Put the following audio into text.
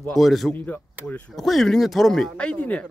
ꯑꯣꯏꯔꯁꯨ꯫ ꯏꯚꯤꯅꯤꯡꯗ ꯑꯣꯏꯔꯁꯨ꯫ ꯑꯩꯈꯣꯏ ꯏꯚꯤꯅꯤꯡꯗ ꯊꯧꯔꯝꯃꯤ꯫ ꯑꯩꯗꯤꯅꯦ꯫